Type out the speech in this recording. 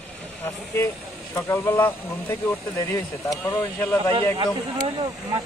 আজকে সকালবেলা ঘুম থেকে উঠতে দেরি হয়েছে, তারপরেও ইনশাল্লাহ যাইয়ে একদম।